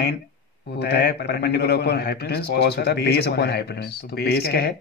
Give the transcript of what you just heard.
होता है perpendicular upon hypotenuse, cos होता है base upon hypotenuse. तो बेस क्या है?